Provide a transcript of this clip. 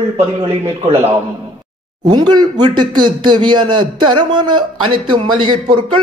பதிவுகளை மேற்கொள்ளலாம். உங்கள் வீட்டுக்கு தேவையான தரமான அனைத்து மளிகை பொருட்கள்.